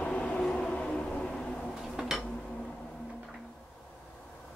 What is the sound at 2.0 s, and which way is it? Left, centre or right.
Dishes, centre.